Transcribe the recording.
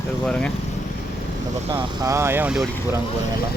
இது பாருங்கள், இந்த பக்கம் ஹாயாக வண்டி ஓட்டிட்டு போகிறாங்க பாருங்க எல்லாம்.